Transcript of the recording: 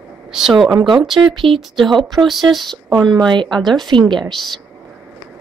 So I'm going to repeat the whole process on my other fingers.